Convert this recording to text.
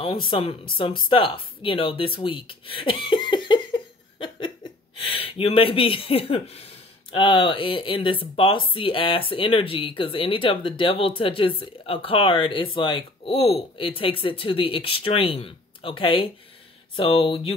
On some stuff, you know, this week. You may be in this bossy ass energy, because anytime the devil touches a card, it's like, ooh, it takes it to the extreme. Okay. So you